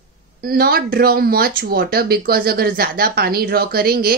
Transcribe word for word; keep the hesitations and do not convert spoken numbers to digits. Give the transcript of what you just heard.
Not draw much water because अगर ज़्यादा पानी ड्रॉ करेंगे।